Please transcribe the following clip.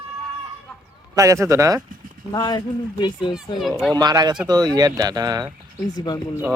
মারা গেছে তো না? না, এখন বেঁচে আছে। ও মারা গেছে তো ইয়ারটা না? প্রিন্সিপাল মোল্লা।